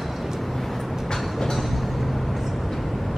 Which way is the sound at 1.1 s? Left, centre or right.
Centre.